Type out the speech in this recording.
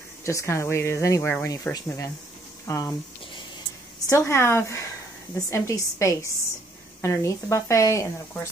Just kind of the way it is anywhere when you first move in. Still have this empty space underneath the buffet, and then of course